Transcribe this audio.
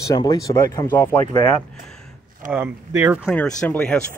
Assembly, so that comes off like that. The air cleaner assembly has